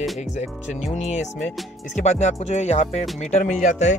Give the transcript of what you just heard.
Exact new नहीं है इसमें। इसके बाद में आपको जो है यहाँ पे मीटर मिल जाता है।